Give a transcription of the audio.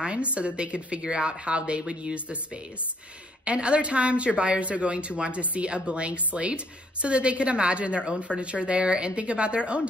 So that they could figure out how they would use the space. And other times your buyers are going to want to see a blank slate so that they could imagine their own furniture there and think about their own.